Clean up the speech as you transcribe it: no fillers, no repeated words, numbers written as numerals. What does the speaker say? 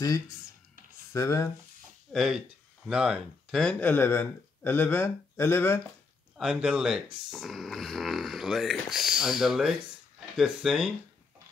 6, 7, 8, 9, 10, 11, 11, 11, and the legs. Legs. And the legs the same.